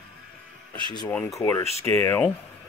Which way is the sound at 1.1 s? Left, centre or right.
Centre.